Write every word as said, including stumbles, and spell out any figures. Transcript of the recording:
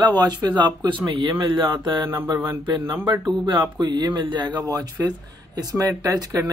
Watch face आपको इसमें ये मिल जाता है नंबर वन पे। नंबर टू पे आपको ये मिल जाएगा वॉच फेस। इसमें टच करने।